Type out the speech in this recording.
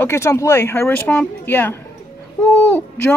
Okay, it's on play. I respawn? Yeah. Woo! Jump.